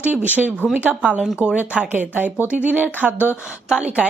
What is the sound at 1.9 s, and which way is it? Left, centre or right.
Speech, right.